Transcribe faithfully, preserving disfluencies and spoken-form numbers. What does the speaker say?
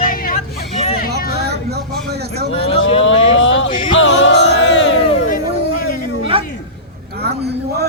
เสียงล็อกเลยครับล็อกล็อกเลยอย่าเซลแมนครับ โอ้ย กลางหัว